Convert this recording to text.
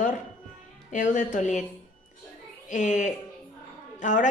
Eau de Toilette. Ahora.